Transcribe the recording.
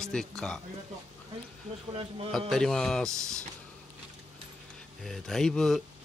ステッカー貼ってあります。だいぶ。